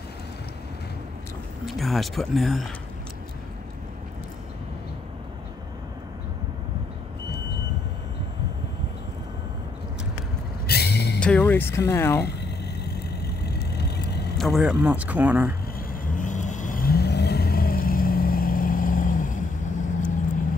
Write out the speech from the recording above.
Guys putting in. Tail Race Canal over here at Moncks Corner.